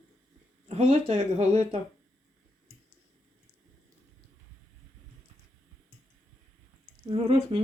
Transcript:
Галета як галета. Горох мені.